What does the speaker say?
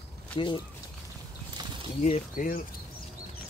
ये फिर।